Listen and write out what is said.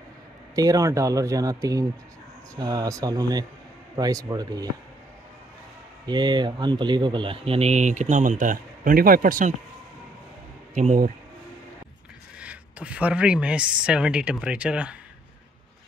13 dollar जो है ना 3 सालों में प्राइस बढ़ गई है। ये अनबिलीवेबल है। यानी कितना बनता है, 25% या मोर। तो फरवरी में 70 टेम्परेचर है।